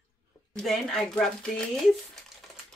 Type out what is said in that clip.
Then I grabbed these.